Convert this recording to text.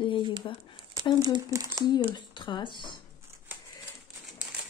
Plein de petits strass.